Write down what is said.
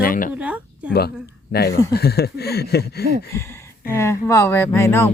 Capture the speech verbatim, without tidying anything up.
ยังเนาะ บ่ได้บ่ เออเว้าแบบให้น้อง